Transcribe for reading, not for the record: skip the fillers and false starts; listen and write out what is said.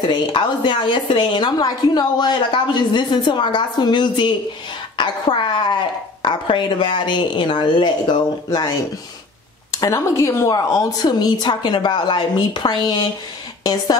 I was down yesterday and I'm like, you know what? Like, I was just listening to my gospel music. I cried, I prayed about it, and I let go. Like, and I'm gonna get more onto me talking about like me praying and stuff.